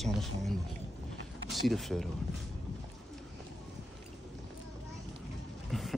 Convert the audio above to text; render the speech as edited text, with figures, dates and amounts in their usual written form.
Trying to find the Cetaphil.